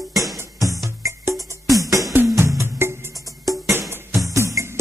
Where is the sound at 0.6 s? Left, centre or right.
Right.